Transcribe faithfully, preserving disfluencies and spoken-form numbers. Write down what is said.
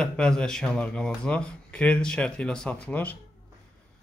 Bəzi əşyalar qalacaq. Kredit şərti ilə satılır.